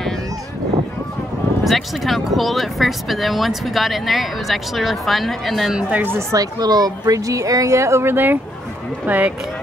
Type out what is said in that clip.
And it was actually kind of cold at first, but then once we got in there, it was actually really fun. And then there's this like little bridgey area over there. Like,